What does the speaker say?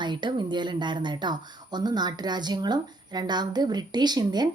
ആയിട്ടും ഇന്ത്യയിൽ ഉണ്ടായിരുന്നത് കേട്ടോ. ഒന്ന് നാട്ടുരാജ്യങ്ങളും രണ്ടാമത് ബ്രിട്ടീഷ് ഇന്ത്യൻ.